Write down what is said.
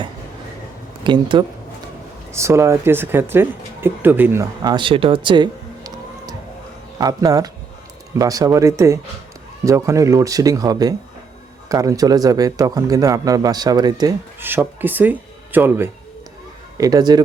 কিন্তু সোলার আইপিএসের ক্ষেত্রে একটু ভিন্ন। আর সেটা হচ্ছে আপনার বাসাবাড়িতে যখনই লোডশেডিং হবে, কারেন্ট চলে যাবে, তখন কিন্তু আপনার বাসা বাড়িতে সব কিছুই চলবে। এটা যেরকম।